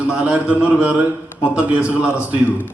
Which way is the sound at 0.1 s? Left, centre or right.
Centre.